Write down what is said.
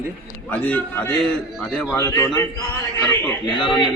అది అదే బాధతోన కరెక్ట్ నెల 2 నెలల.